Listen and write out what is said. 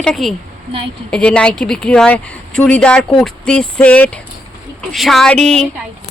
এটা কি? এই যে নাইটি বিক্রি হয়, চুড়িদার, কুর্তি সেট, শাড়ি।